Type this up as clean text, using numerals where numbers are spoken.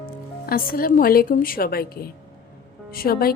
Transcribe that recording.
আসসালামু আলাইকুম সবাইকে। সবাই।